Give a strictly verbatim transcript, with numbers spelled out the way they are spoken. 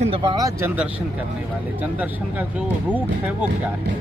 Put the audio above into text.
छिंदवाड़ा जनदर्शन करने वाले, जनदर्शन का जो रूट है वो क्या है?